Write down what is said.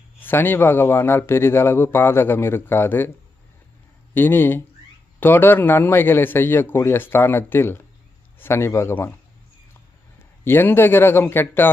சனி பகவானால் பெரிதளவு பாதகம் இருக்காது. இனி தொடர் நன்மைகளை செய்யக்கூடிய ஸ்தானத்தில் சனி பகவான். எந்த கிரகம் கெட்டாலும்.